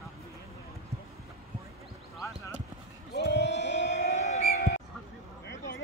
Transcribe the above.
Nei, det er det.